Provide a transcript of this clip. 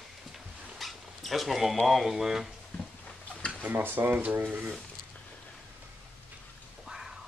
That's where my mom was laying. In my son's room in it. Wow.